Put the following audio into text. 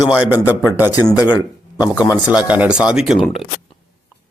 ഇതുമായി ബന്ധപ്പെട്ട ചിന്തകൾ നമുക്ക് മനസ്സിലാക്കാനായിട്ട് സാധിക്കുന്നുണ്ട്.